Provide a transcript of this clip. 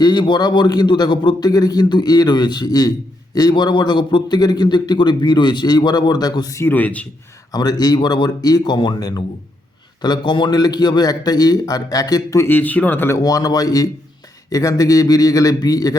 এই বরাবর কিন্তু দেখো প্রত্যেকের কিন্তু এ রয়েছে, এ। এই বরাবর দেখো প্রত্যেকের কিন্তু একটি করে বি রয়েছে, এই বরাবর দেখো সি রয়েছে। আমরা এই বরাবর এ কমন নিয়ে নেবো। তাহলে কমন নিলে কী হবে? একটা এ, আর একের তো এ ছিল না, তাহলে 1/এ। এখান থেকে এ বেরিয়ে গেলে বি, এখান।